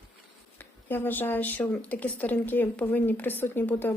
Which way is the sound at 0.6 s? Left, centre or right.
Left.